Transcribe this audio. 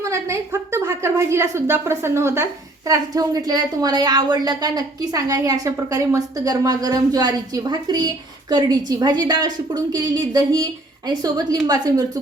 म्हणत नाही, फक्त भाकर भाजीला सुद्धा प्रसन्न होतात. तर असं ठेवून घेतलेलं आहे. तुम्हाला हे आवडलं का नक्की सांगा. हे अशा प्रकारे मस्त गरमागरम ज्वारीची भाकरी, करडीची भाजी, डाळ शिपडून केलेली, दही आणि सोबत लिंबाचं मिरचू.